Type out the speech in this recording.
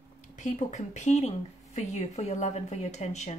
People competing for you, for your love and for your attention.